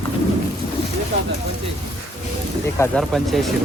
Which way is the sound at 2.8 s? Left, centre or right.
Centre.